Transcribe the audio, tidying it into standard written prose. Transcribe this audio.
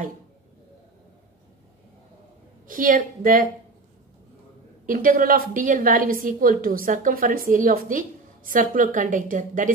Here the integral of dl value is equal to circumference area of the circular conductor, that